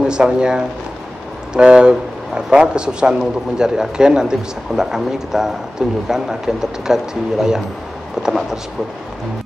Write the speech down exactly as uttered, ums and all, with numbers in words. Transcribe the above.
Misalnya eh, apa kesusahan untuk mencari agen, nanti bisa kontak kami, kita tunjukkan agen terdekat di wilayah peternak tersebut.